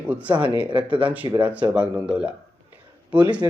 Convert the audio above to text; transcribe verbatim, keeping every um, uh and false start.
उत्साहाने रक्तदान शिबिरात सहभाग नोंदवला. पोलीस.